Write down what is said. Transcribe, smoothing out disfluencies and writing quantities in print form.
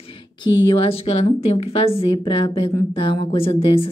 Que eu acho que ela não tem o que fazer pra perguntar uma coisa dessa.